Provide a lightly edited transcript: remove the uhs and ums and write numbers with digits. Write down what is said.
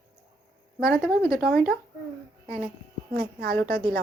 বানাতে পারবি তো টমেটো? নে নে, আলুটা দিলাম।